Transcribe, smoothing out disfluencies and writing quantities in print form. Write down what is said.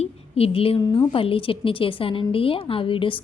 ఇడ్లీను పల్లీ చట్నీ చేశానండి. ఆ వీడియోస్.